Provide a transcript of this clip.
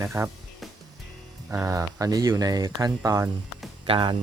นะครับ อันนี้อยู่ในขั้นตอนการ